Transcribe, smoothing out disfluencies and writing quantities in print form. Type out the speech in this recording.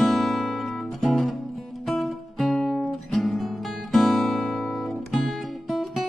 (no speech)